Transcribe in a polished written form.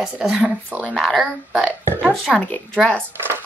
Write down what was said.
Guess it doesn't fully matter, but I was trying to get dressed.